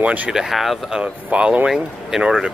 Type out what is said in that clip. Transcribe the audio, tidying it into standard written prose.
Want you to have a following in order to